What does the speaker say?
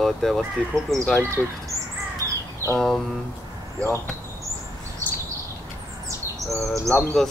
Der was die Kupplung reindrückt. Ja. Lambda.